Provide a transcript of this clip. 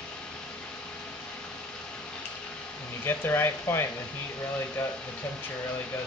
When you get the right point, the temperature really goes.